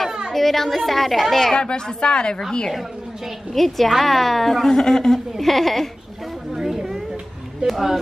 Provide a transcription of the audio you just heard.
Do it on the side right there. You got to brush the side over here. Good job.